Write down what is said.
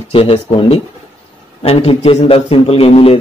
చేసేసుకోండి. And click చేసిన తర్వాత సింపుల్గా ఏమీ లేదు.